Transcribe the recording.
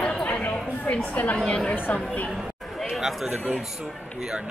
Kung ano, kung prince ka lang yan or something. After the gold soup, we are